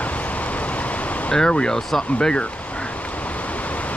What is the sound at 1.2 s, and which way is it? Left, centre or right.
Speech, left.